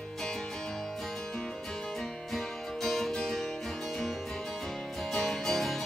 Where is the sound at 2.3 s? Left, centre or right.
Centre.